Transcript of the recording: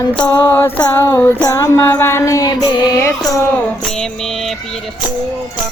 તો સૌ જમવાને બેસો. પ્રેમે પીરસું.